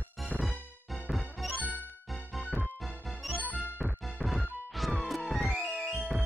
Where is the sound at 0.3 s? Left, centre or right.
Left.